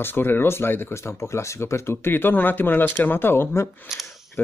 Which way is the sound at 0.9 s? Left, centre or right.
Left.